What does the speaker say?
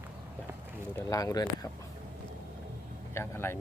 ดูด้านล่างด้วยนะครับ ยางอะไหล่